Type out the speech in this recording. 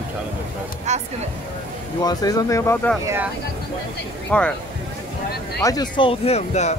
Ask him it. You want to say something about that? Yeah. All right. I just told him that.